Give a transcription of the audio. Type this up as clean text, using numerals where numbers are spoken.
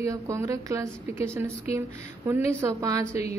Of Congress classification scheme 1905।